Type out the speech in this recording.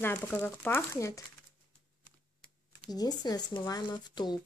Знаю пока, как пахнет. Единственная смываемая втулка.